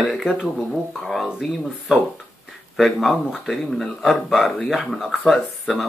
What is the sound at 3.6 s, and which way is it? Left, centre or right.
Speech, centre.